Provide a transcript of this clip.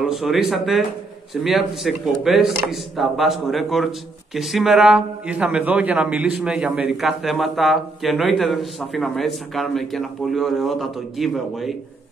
Καλωσορίσατε σε μία από τις εκπομπές της Tabasco Records και σήμερα ήρθαμε εδώ για να μιλήσουμε για μερικά θέματα και εννοείται δεν θα σας αφήναμε έτσι, θα κάνουμε και ένα πολύ ωραιότατο giveaway.